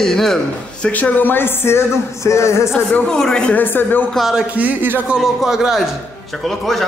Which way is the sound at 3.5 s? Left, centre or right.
Left.